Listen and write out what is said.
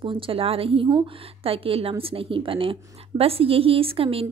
चला रही हूँ ताकि लम्स नहीं बने। बस यही इसका मेन।